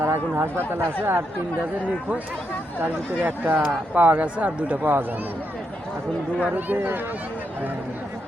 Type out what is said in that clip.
তারা এখন হাসপাতালে আছে। আর তিনটা যে নিখোঁজ, তার ভিতরে একটা পাওয়া গেছে আর দুটো পাওয়া যায় না। এখন দুবারও যে।